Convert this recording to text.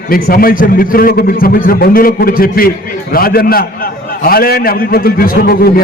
మీకు సంబంధించిన మిత్రులకు, మీకు సంబంధించిన బంధువులకు కూడా చెప్పి రాజన్న ఆలయాన్ని అభివృద్ధి తీసుకోబోకు.